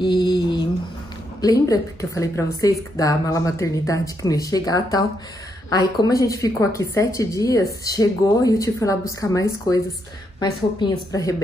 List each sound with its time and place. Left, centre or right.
0.0 s mantra: centre
1.4 s speech: centre